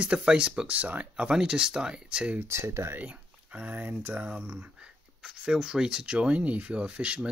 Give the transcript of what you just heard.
This is the Facebook site. I've only just started to today, and feel free to join if you're a fisherman.